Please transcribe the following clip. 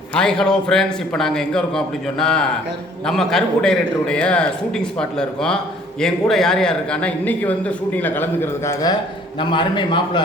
Hi hello friends, இப்போ நாங்கள் எங்கே இருக்கோம் அப்படின்னு சொன்னால் நம்ம கருப்பு டைரக்டருடைய ஷூட்டிங் ஸ்பாட்டில் இருக்கோம். என் கூட யார் யார் இருக்கான்னா, இன்றைக்கி வந்து ஷூட்டிங்கில் கலந்துக்கிறதுக்காக நம்ம அருமை மாப்பிள்ளை.